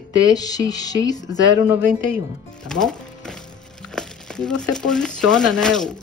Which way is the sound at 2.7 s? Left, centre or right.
Centre.